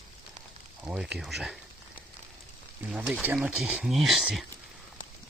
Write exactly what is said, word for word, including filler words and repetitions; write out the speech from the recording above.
Ой, який вже на витягнутій ніжці.